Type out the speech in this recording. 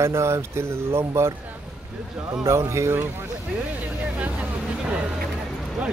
Right now I'm still in Lombard from downhill.